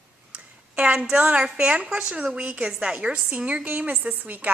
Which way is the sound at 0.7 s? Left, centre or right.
Right.